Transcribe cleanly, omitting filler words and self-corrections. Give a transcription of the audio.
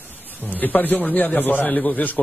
Υπάρχει όμως μια διαφορά. Είναι λίγο δύσκολο.